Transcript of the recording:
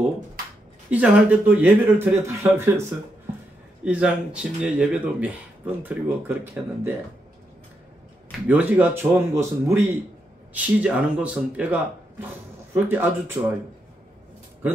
이장할 때 또 예배를 드려달라 그래서 이장 침례 예배도 몇 번 드리고 그렇게 했는데, 묘지가 좋은 곳은 물이 치지 않은 곳은 뼈가 그렇게 아주 좋아요.